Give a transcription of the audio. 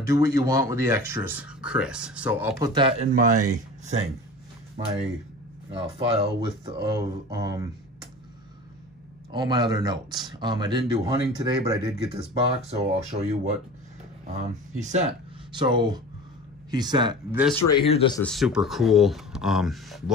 Do what you want with the extras, Chris. So I'll put that in my thing, my file with all my other notes. I didn't do hunting today, but I did get this box, so I'll show you what he sent. So he sent this right here. This is super cool.